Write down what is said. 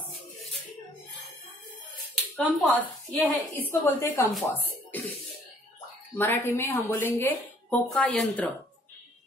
Compass ये है, इसको बोलते हैं कंपास। मराठी में हम बोलेंगे होका यंत्र।